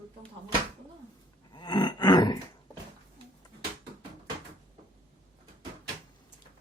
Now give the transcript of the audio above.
물병 다 먹었구나.